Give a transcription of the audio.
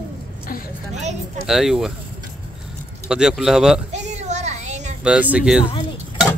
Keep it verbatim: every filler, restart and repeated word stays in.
أيوه فاضية كلها بقى. فين الورق عنب؟ بس كده.